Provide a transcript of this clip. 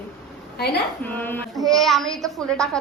है ना? हे आम्ही इथं फुलं टाकत.